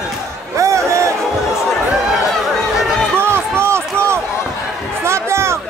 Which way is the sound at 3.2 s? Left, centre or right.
Right.